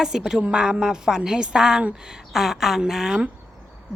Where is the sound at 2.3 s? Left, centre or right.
Centre.